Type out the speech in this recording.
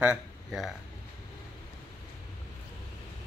Ha. Dạ.